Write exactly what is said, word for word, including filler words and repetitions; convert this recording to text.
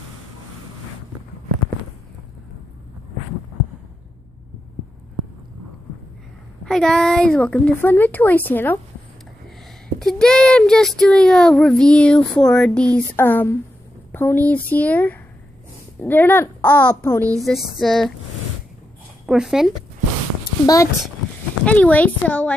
Hi guys, welcome to Fun with Toys channel. Today I'm just doing a review for these um ponies here. They're not all ponies. This is a griffin. But anyway, so I